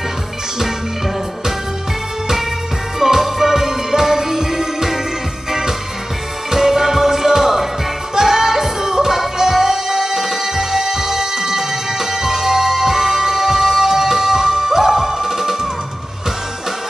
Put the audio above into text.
당신이란 못 버린다니 내가 먼저 떠날 수밖에. 감사합니다.